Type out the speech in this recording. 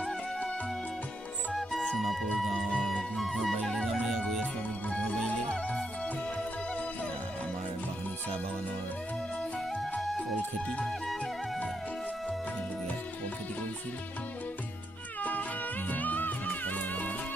সোণাপুৰ গাঁৱৰ গোন্ধৰ বাৰীলৈ যাম। এয়া গৈ আছোঁ আমি গোন্ধৰ বাৰীলৈ। আমাৰ বাঁহনি চাহ বাগানৰ কল খেতি, তেখেতলোকে ইয়াত কল খেতি কৰিছিল। ধুনীয়া এখন কলৰ বাগান।